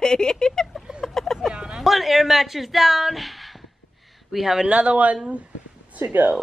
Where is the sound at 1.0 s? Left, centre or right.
Centre.